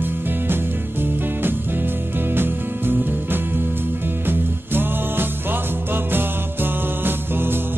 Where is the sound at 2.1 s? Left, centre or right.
Right.